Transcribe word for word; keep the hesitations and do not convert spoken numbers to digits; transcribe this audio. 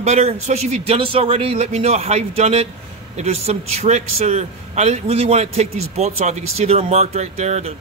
Better, especially if you've done this already. Let me know how you've done it. If there's some tricks, or I didn't really want to take these bolts off. You can see they're marked right there. They're